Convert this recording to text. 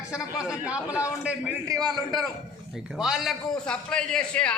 రక్షణ కోసం కాపలా ఉండే మిలిటరీ వాళ్ళు ఉంటారు. వాళ్లకు సప్లై చేసే.